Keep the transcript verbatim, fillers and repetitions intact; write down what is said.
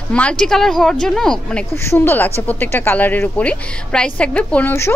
Multi colour হওয়ার জন্য মানে খুব সুন্দর লাগছে প্রত্যেকটা কালারের উপরই। প্রাইস থাকবে পনেরোশো।